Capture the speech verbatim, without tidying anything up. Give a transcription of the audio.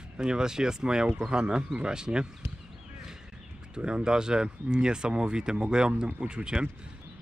Ponieważ jest moja ukochana właśnie, którą darzę niesamowitym, ogromnym uczuciem.